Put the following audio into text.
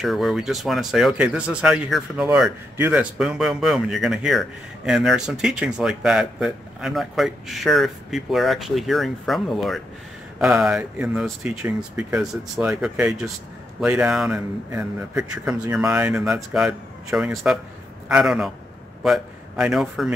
Where we just want to say, okay, this is how you hear from the Lord. Do this, boom, boom, boom, and you're going to hear. And there are some teachings like that that I'm not quite sure if people are actually hearing from the Lord in those teachings, because it's like, okay, just lay down and a picture comes in your mind and that's God showing you stuff. I don't know. But I know for me,